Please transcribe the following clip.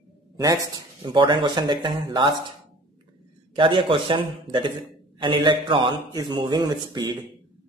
Next important question देखते हैं, last क्या दिया question, that is an electron is moving with speed.